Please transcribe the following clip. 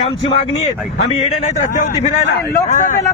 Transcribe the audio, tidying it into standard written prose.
आमची मागणी आहे. आम्ही येडे नाहीत रस्त्यावरती फिरायला. लोकसभेला.